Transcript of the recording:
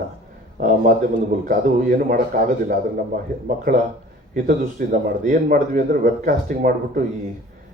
ಮಾಧ್ಯಮದ ಮೂಲಕ. ಅದು ಏನು ಮಾಡೋಕ್ಕಾಗೋದಿಲ್ಲ, ಆದರೆ ನಮ್ಮ ಮಕ್ಕಳ ಹಿತದೃಷ್ಟಿಯಿಂದ ಮಾಡಿದ್ವಿ. ಏನು ಮಾಡಿದ್ವಿ ಅಂದರೆ, ವೆಬ್ಕಾಸ್ಟಿಂಗ್ ಮಾಡಿಬಿಟ್ಟು ಈ.